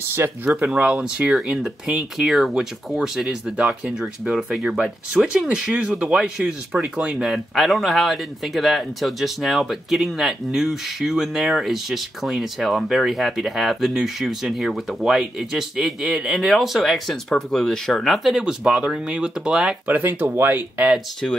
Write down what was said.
Seth Drippin Rollins here in the pink here, which of course it is the Doc Hendrix Build-A-Figure, but switching the shoes with the white shoes is pretty clean, man. I don't know how I didn't think of that until just now, but getting that new shoe in there is just clean as hell. I'm very happy to have the new shoes in here with the white. It just, and it also accents perfectly with the shirt. Not that it was bothering me with the black, but I think the white adds to